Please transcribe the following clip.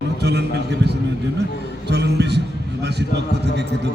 চলনবিলকে বেছে নেওয়ার জন্য চলনবিলবাসীর পক্ষ থেকে কৃতজ্ঞ।